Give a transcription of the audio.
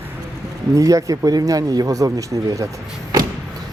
Ніяке порівняння його зовнішній вигляд.